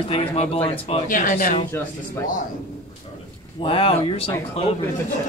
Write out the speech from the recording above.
Everything is my blind spot. Yeah, I know. Just a spike. Wow, you're so clever.